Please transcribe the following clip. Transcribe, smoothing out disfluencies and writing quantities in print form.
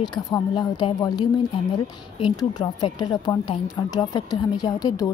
का फॉर्मूला होता है volume in ml into drop factor upon time. और ड्रॉप फैक्टर हमें क्या होता है, दो।